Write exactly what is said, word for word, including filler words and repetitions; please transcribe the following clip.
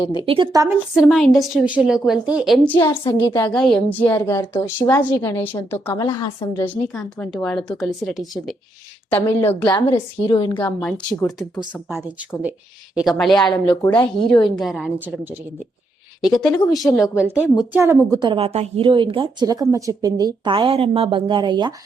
ఇక తమిళ cinema industry విషయంలోకి వెళ్తే ఎంజీఆర్ సంగీతగా ఎంజీఆర్ గారితో, శివాజీ గణేశన్తో, కమల్ హాసన్, రజనీకాంత్ వంటి వాళ్లతో కలిసి నటించింది. తమిళ్లో గ్లామరస్ హీరోయిన్ గా మంచి గుర్తింపు సంపాదించుకుంది. ఇక మలయాళంలో కూడా హీరోయిన్ గా రాణించడం జరిగింది. ఇక తెలుగు విషయంలోకి వెళ్తే ముత్యాల ముగ్గు తర్వాత హీరోయిన్ గా చిలకమ్మ చెప్పింది, తాయారమ్మ బంగారయ్య.